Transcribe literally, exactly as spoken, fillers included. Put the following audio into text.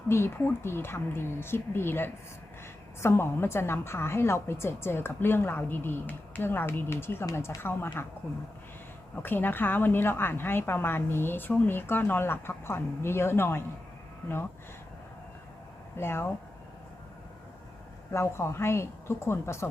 ดีพูดดีทำดี คิดดีแล้ว สมองมันจะนำพาให้เราไปเจอเจอกับเรื่องราวดีๆ เรื่องราวดีๆ ที่กำลังจะเข้ามาหาคุณ โอเคนะคะ วันนี้เราอ่านให้ประมาณนี้ ช่วงนี้ก็นอนหลับพักผ่อนเยอะๆหน่อย เนาะ แล้ว เราขอให้ทุกคนประสบ